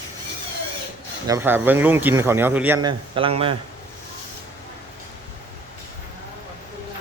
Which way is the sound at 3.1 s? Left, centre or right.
Centre.